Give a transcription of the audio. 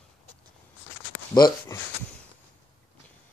But.